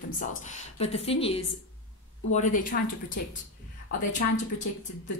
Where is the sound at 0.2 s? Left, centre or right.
Left.